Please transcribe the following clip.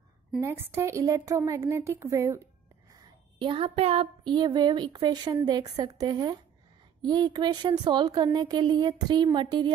Next है electromagnetic wave. यहाँ पे आप ये वेव इक्वेशन देख सकते हैं। ये इक्वेशन सॉल्व करने के लिए 3 मटेरियल।